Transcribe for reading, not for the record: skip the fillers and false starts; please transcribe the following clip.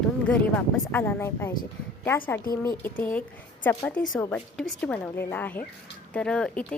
घरी वापस आला नाही पाहिजे. त्यासाठी मी इथे एक चपातीसोबत ट्विस्ट बनवलेला आहे. तर इथे.